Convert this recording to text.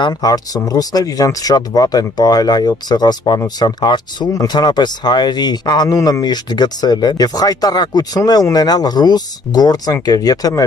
հարցում։ Ռուսները իրենց շատ վատ են պահել հայոց ցեղասպանության հարցում, ընդհանրապես հայերի անունը միշտ գցել են եւ խայտառակություն է ունենալ ռուս գործընկեր, եթե մեր